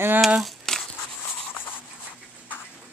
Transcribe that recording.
And,